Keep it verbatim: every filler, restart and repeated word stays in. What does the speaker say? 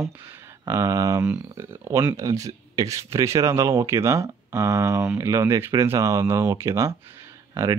One X ஃப்ரெஷராக இருந்தாலும் okay தான், இல்லை வந்து எக்ஸ்பீரியன்ஸாக இருந்தாலும் ஓகே தான். ரெடி.